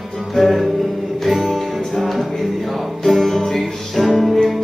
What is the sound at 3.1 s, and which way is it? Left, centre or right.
Music, centre.